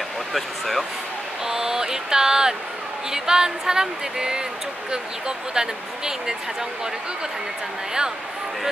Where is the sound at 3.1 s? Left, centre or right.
Centre.